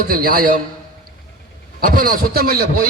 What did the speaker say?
நியாயம்? அப்ப நான் சுத்தமல்ல போய்.